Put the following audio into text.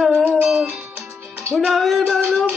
Una vez más.